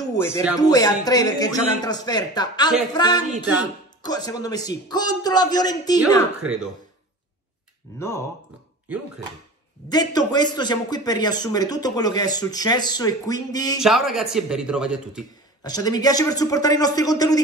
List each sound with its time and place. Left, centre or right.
0.0 s a sound: centre
0.6 s a man's voice: centre
6.4 s speech: centre
8.0 s a man's voice: centre
9.8 s a man's voice: centre
13.7 s speech: centre
15.6 s a man's voice: centre